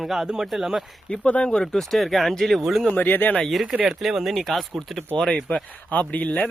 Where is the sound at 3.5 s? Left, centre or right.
Centre.